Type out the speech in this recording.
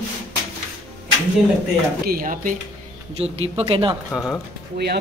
हिलने लगते हैं आपके यहाँ पे जो दीपक है ना, हाँ हाँ, वो यहाँ।